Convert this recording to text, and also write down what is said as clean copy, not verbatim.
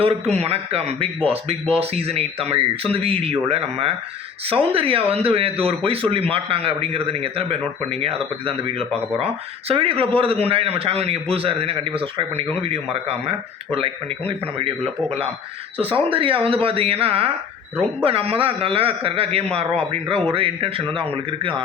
எல்லோருக்கும் வணக்கம். Bigg Boss season 8 Tamil. So இந்த வீடியோவில் நம்ம சௌந்தர்யா வந்து நேற்று ஒரு பொய் சொல்லி மாட்டினாங்க அப்படிங்கிறத நீங்கள் எத்தனை பேர் நோட் பண்ணீங்க? அதை பற்றி தான் இந்த வீடியோவில் பார்க்க போகிறோம். ஸோ வீடியோக்குள்ளே போகிறதுக்கு முன்னாடி நம்ம சேனல் நீங்கள் புதுசாக இருந்தீங்கன்னா கண்டிப்பாக சப்ஸ்கிரைப் பண்ணிக்கோங்க. வீடியோ மறக்காமல் ஒரு லைக் பண்ணிக்கோங்க. இப்போ நம்ம வீடியோக்குள்ளே போகலாம். ஸோ சௌந்தர்யா வந்து பார்த்தீங்கன்னா ரொம்ப நம்ம தான் நல்லா கரெக்டாக கேம் ஆடுறோம் அப்படின்ற ஒரு இன்டென்ஷன் வந்து அவங்களுக்கு இருக்குது.